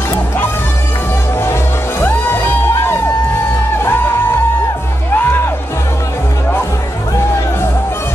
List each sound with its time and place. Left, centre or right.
1.4 s music: left
5.1 s music: left